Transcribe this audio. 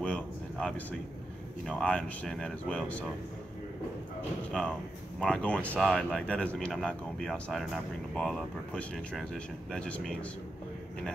Will, and obviously, I understand that as well. So when I go inside, like, that doesn't mean I'm not going to be outside or not bring the ball up or push it in transition. That just means in the